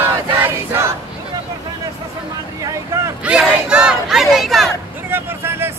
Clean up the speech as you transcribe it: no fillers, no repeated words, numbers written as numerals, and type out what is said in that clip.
जारी छ। दुर्गा प्रसाईलाई ससम्मान रिहाई गर, रिहाई गर, रिहाई गर। दुर्गा प्रसाईलाई।